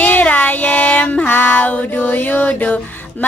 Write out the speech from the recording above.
Here I am, how do you do?